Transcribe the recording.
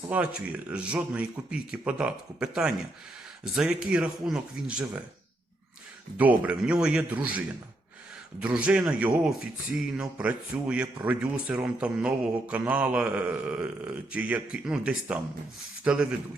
Сплачує жодної копійки податку. Питання, за який рахунок він живе? Добре, в нього є дружина. Дружина його офіційно працює продюсером там нового канала, чи як, ну, десь там, в телеведучій.